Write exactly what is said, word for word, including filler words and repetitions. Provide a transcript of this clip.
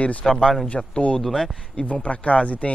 Trabalham o dia todo, né? E vão para casa e tem